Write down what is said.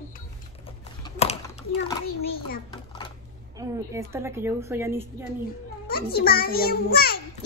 Esta es la que yo uso, ya ni sé cómo se llama.